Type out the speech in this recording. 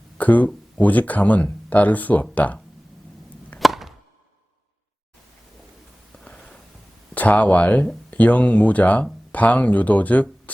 그 우직함은 따를 수 없다. 자왈 영무자 방유도즉.